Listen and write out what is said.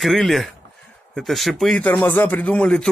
Крылья. Это шипы и тормоза придумали.